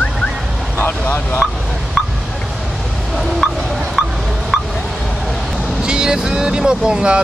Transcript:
あるあるある。キーレスリモコンが。